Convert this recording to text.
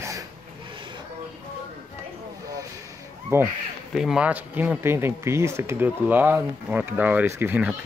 Bom, tem mate aqui, não tem, tem pista aqui do outro lado. Olha que da hora isso que vem na pista.